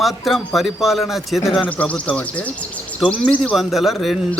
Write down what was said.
మాత్రం పరిపాలన చేతగాని ప్రభుత్వం అంటే 902.